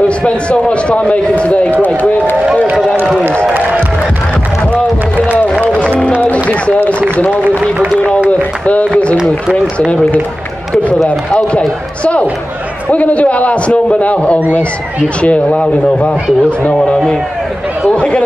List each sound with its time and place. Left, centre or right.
0.2 s speech: left
6.5 s speech: left
8.6 s speech: left
11.1 s speech: left
17.9 s speech: left